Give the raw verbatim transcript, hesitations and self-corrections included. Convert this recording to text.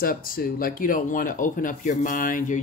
Up to. Like you don't want to open up your mind, your